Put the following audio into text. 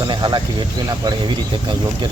અને હાલાકી વેઠવી ના પડે એવી રીતે કંઈ યોગ્ય.